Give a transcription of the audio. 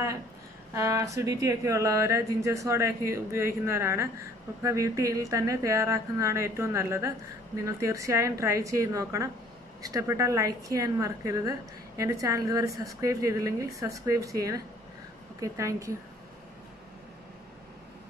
Acidity ഒക്കെ ഉള്ളവർ ginger സോഡയൊക്കെ ഉപയോഗിക്കുന്നവരാണ്. ഒക്കെ വീട്ടിൽ തന്നെ തയ്യാറാക്കുന്നതാണ് ഏറ്റവും നല്ലത്. നിങ്ങൾ തീർച്ചയായും ട്രൈ ചെയ്ത് നോക്കണം. ഇഷ്ടപ്പെട്ടാൽ ലൈക്ക് ചെയ്യാൻ മറക്കരുത്. എന്റെ ചാനൽ ഇതുവരെ സബ്സ്ക്രൈബ് ചെയ്തില്ലെങ്കിൽ സബ്സ്ക്രൈബ് ചെയ്യണേ. Okay, thank you.